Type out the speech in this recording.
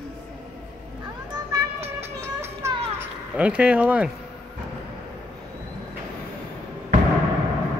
I want to go back to the fiesta. Okay, hold on.